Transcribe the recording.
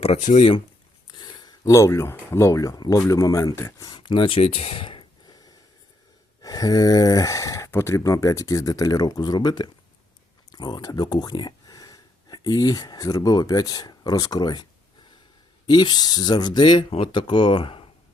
Працюємо. Ловлю, ловлю, ловлю моменти. Значить, потрібно опять якусь деталіровку зробити. От, до кухні. І зробив опять розкрой. І завжди от тако.